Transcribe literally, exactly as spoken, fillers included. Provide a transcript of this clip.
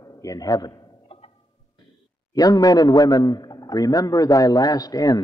in heaven. Young men and women, remember thy last end.